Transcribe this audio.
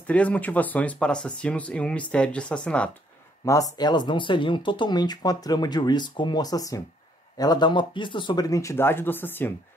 Três motivações para assassinos em um mistério de assassinato, mas elas não se alinham totalmente com a trama de Rhys como o assassino. Ela dá uma pista sobre a identidade do assassino.